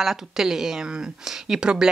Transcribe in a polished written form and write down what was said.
Tutti i problemi.